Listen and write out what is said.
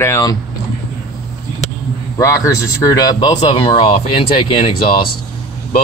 Down. Rockers are screwed up. Both of them are off, intake and exhaust.